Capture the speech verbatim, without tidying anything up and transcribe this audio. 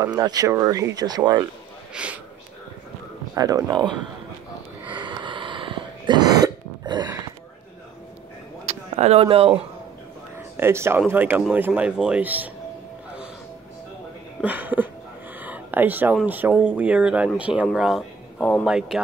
I'm not sure where he just went. I don't know. I don't know. It sounds like I'm losing my voice. I sound so weird on camera. Oh my god.